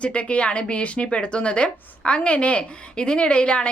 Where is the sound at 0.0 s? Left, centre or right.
Left.